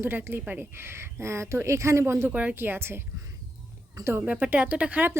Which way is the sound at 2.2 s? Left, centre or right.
Right.